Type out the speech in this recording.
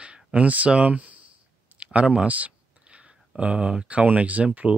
Însă a rămas ca un exemplu.